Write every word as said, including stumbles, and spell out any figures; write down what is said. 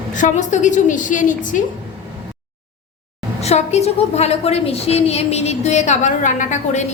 সমস্ত কিছু মিশিয়ে নিচ্ছি। সব কিছু খুব ভালো করে মিশিয়ে নিয়ে মিনিট দুয়েক আবারও রান্নাটা করে।